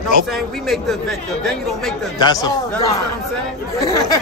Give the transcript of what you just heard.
You know what I'm saying? We make the event. The venue don't make the event. That's a You understand what I'm saying?